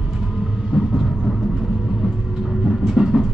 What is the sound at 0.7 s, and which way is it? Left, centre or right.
Vehicle, right.